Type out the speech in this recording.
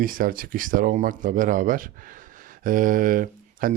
İnişler çıkışlar olmakla beraber hani.